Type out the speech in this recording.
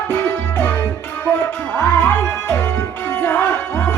কোথায়?